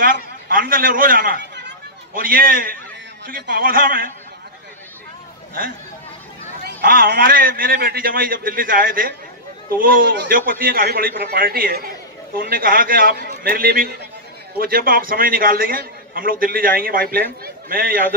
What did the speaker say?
आनंद ले, रोज आना। और ये चूंकि पावाधाम है? हाँ, हमारे मेरे बेटी जमाई जब दिल्ली से आए थे तो वो उद्योगपति है, काफी बड़ी पार्टी है, तो उनने कहा कि आप मेरे लिए भी, वो जब आप समय निकाल देंगे हम लोग दिल्ली जाएंगे बाई प्लेन। मैं यादव।